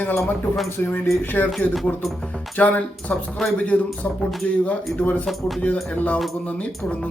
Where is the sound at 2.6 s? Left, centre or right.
Left.